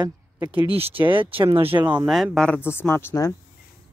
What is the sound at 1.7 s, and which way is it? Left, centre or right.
Speech, right.